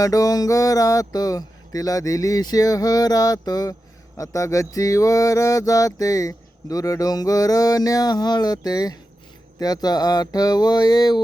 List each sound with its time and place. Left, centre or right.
0.0 s mantra: left
4.2 s mantra: left
9.6 s a sound: left